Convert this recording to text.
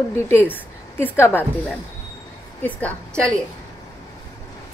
Details किसका Bharti ma'am, किसका? चलिए।